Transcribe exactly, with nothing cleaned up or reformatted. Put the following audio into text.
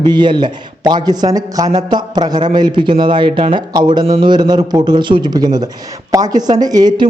B L A പാകിസ്ഥാന് കനത്ത പ്രഹരമേൽപ്പിക്കുന്നതായിട്ടാണ് അവിടെ നിന്ന് വരുന്ന റിപ്പോർട്ടുകൾ സൂചിപ്പിക്കുന്നത്. പാകിസ്ഥാന്റെ ഏറ്റവും